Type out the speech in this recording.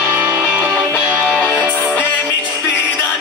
Все мечты.